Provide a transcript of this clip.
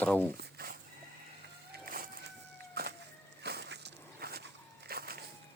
Траву.